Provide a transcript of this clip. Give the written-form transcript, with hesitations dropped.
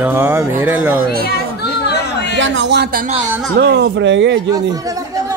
No, mírenlo. Ya no aguanta nada, no. No, fregué, Johnny.